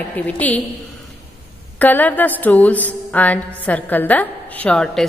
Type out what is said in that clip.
Activity: color the stools and circle the shortest.